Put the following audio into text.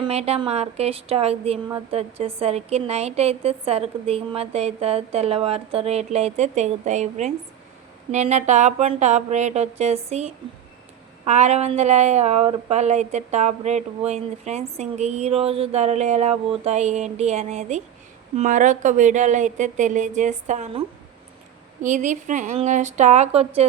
టమాటా market stock దిగుమతి వచ్చేసరికి night అయితే సరుకు దిగుమతి అయితే తెల్లవారితో రేట్లు అయితే తెగుతాయి ఫ్రెండ్స్. నిన్న top and top rate వచ్చేసి 650 రూపాయలు అయితే టాప్ రేట్ పోయింది ఫ్రెండ్స్. ఇంక ఈరోజు ధరలు ఎలా పోతాయి ఏంటి అనేది మరొక వీడియోలో అయితే తెలియజేస్తాను. ఇది స్టాక్ వచ్చే.